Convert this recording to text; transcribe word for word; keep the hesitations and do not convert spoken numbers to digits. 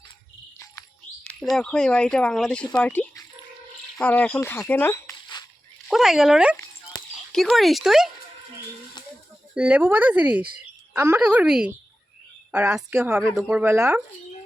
দেখো, এই বাড়িটা বাংলাদেশি পার্টি, আর এখন থাকে না। কোথায় গেল রে? কি করিস তুই? লেবু পাতা ছিড়িস? আম্মাকে করবি? আর আজকে হবে দুপুরবেলা।